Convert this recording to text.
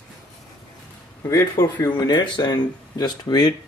Wait for a few minutes and just wait.